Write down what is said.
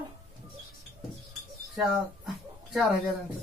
4000।